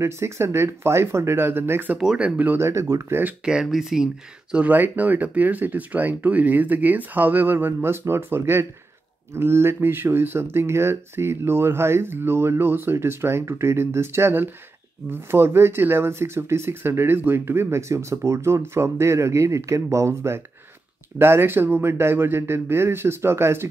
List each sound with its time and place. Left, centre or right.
0.0 s speech: right
2.0 s speech: centre
2.6 s speech: right
3.4 s speech: centre; by 23.7 s right